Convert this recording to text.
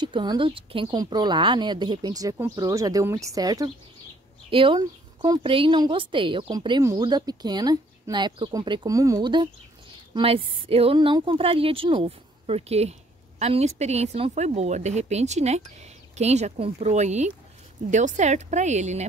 Criticando quem comprou lá, né? De repente já comprou, já deu muito certo. Eu comprei e não gostei. Eu comprei muda pequena, na época eu comprei como muda, mas eu não compraria de novo, porque a minha experiência não foi boa. De repente, né, quem já comprou aí, deu certo pra ele, né?